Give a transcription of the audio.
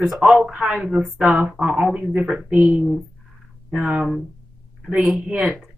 There's all kinds of stuff, all these different things. They hint.